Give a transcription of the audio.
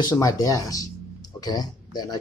This is my dash, okay? Then I